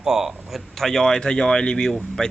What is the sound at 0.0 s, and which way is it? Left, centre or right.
Speech, centre.